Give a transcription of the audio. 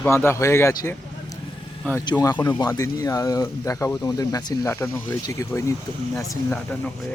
বাঁধা হয়ে গেছে, চোঙ এখনও বাঁধেনি। আর দেখাবো তোমাদের মেশিন লাটানো হয়েছে কি হয়নি। তো মেশিন লাটানো হয়ে।